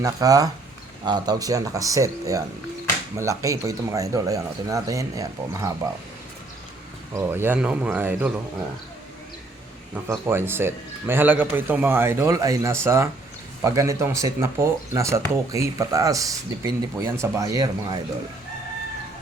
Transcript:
Tawag siya, naka-set. Ayan. Malaki po ito, mga idol. Ayan, o, tingnan natin. Ayan po, mahaba. Oh, ayan no, mga idol. Oh. Naka-coin set. May halaga po ito, mga idol, ay nasa, pag ganitong set na po, nasa 2K pataas. Depende po yan sa buyer, mga idol.